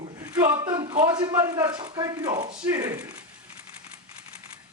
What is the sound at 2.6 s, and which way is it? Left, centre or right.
Speech, centre.